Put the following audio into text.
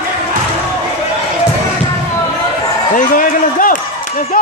There you go, Edgar. Let's go. Let's go.